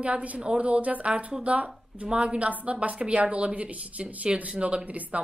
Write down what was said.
Geldiği için orada olacağız. Ertuğrul da Cuma günü aslında başka bir yerde olabilir iş için. Şehir dışında olabilir, İstanbul.